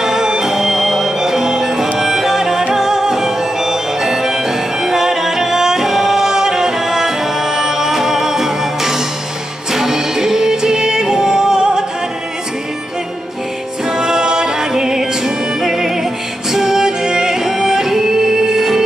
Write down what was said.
잠들지 못하는 슬픈 사랑의 춤을 추는 우리.